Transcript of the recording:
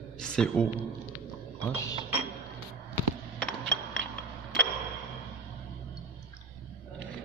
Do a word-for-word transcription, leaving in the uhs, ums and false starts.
C O H.